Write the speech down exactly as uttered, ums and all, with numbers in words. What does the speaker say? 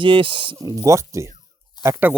যে গর্তে একটা।